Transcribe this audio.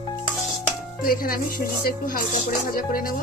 তো এখানে আমি সুজিটা একটু হালকা করে ভাজা করে নেব।